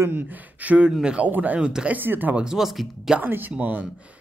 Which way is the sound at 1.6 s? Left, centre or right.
Right.